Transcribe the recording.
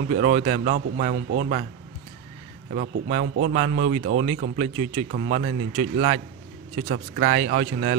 តែម្ដងពុកម៉ែបងប្អូនបាទ។ ហើយបើពុកម៉ែបងប្អូនបានមើលវីដេអូនេះកុំភ្លេចជួយចុច comment ហើយនិងចុច like ចុច Subscribe ឲ្យ Channel។